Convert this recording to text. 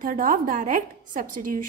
Method of direct substitution.